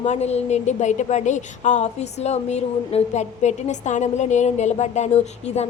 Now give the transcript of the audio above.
అవమానాల నుండి బయటపడి ఆ ఆఫీస్లో మీరు పెట్టిన స్థానంలో నేను నిలబడ్డాను. ఇదంతా.